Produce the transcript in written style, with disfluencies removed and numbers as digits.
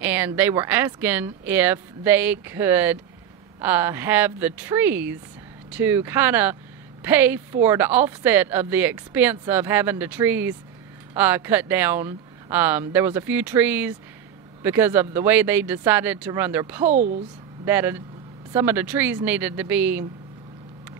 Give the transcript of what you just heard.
And they were asking if they could have the trees to kind of pay for the offset of the expense of having the trees cut down. There was a few trees, because of the way they decided to run their poles, that some of the trees needed to be